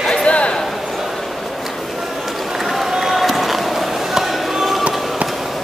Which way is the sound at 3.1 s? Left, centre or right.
Centre.